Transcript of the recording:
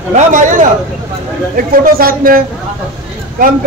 Ma'am आइए ना, एक फोटो साथ में। कम।